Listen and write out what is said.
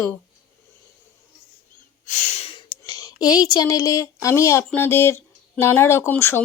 এই চ্যানেলে আমি আপনাদের নানা রকম।